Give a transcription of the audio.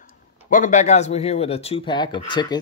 Welcome back, guys. We're here with a two-pack of tickets.